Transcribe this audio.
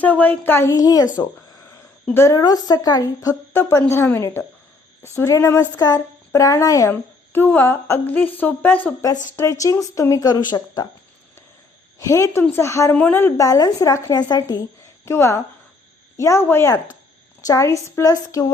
वय काहीही असो, दररोज सकाळी फक्त 15 मिनिटं सूर्यनमस्कार, प्राणायाम किंवा अगदी सोप्या सोप्या स्ट्रेचिंग्स तुम्ही करू शकता. हे तुमचं हार्मोनल बॅलन्स राखण्यासाठी किंवा या वयात 40+ किंवा.